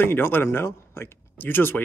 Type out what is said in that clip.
You don't let them know, like, you just wait.